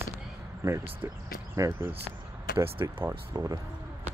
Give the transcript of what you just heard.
America's Best State Parks, Florida.